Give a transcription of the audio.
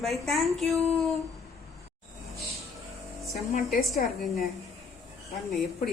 Bye, thank you. செம்ம டேஸ்ட்டாக இருக்குங்க. பாருங்க எப்படி.